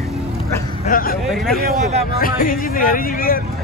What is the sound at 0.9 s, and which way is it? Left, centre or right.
Speech, left.